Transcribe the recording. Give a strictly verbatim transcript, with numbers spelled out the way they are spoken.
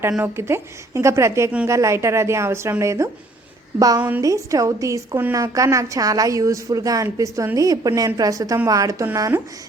నొక్కితే ఇంకా ప్రత్యేకంగా లైటర్ అది అవసరం లేదు. బాగుంది. స్టవ్ తీసుకున్నాక నాకు చాలా యూస్ఫుల్గా అనిపిస్తుంది. ఇప్పుడు నేను ప్రస్తుతం వాడుతున్నాను.